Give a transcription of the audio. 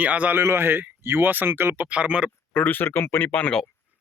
मी आज आलेलो आहे युवा संकल्प farmer producer company, Pangaon.